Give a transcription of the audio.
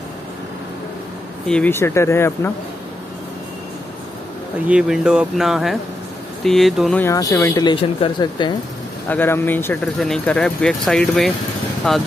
ये भी शटर है अपना, और ये विंडो अपना है। तो ये दोनों यहाँ से वेंटिलेशन कर सकते हैं अगर हम मेन शटर से नहीं कर रहे हैं। बैक साइड में।